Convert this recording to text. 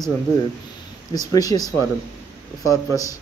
வந்து is precious for us.